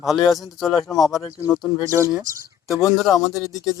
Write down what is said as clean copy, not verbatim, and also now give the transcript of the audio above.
ভালোই আছেন। তো চলে আসলাম আবার একটি নতুন ভিডিও নিয়ে। তো বন্ধুরা, আমাদের এদিকে।